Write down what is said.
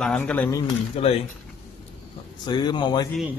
ร้านก็เลยไม่มีก็เลย ซื้อมาไว้ที่นี่